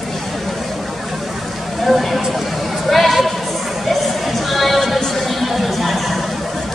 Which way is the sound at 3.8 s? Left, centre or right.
Centre.